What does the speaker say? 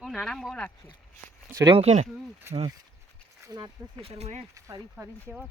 ઉનાળામાં બહુ લાગશે. સૂર્યમુખી ને? હમ. અને આ તો ખેતરમાં ફરી ફરી કેવો.